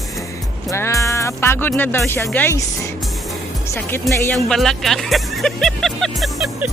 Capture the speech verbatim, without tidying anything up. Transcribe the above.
Na pagod na daw siya, guys. Sakit na iyang balakang.